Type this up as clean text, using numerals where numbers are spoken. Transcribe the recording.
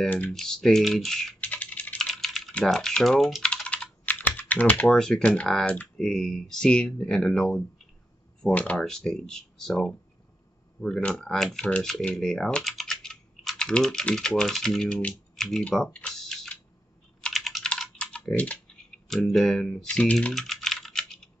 Then stage dot show, and of course we can add a scene and a node for our stage. So we're gonna add first a layout, root equals new VBox, okay, and then scene.